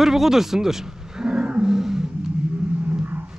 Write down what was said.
Dur bir kudursun dur.